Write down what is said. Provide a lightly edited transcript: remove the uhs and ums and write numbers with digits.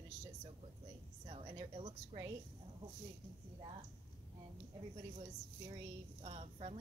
Finished it so quickly. So, and it looks great. Hopefully you can see that. And everybody was very friendly.